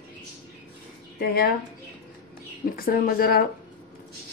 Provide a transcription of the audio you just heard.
त्या ह्या मिक्सरमध्ये जरा.